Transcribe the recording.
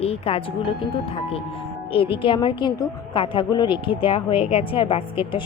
এই কাজগুলো কিন্তু থাকে। এদিকে আমার কিন্তু কাঁথাগুলো রেখে দেওয়া হয়ে গেছে আর বাস্কেটটা।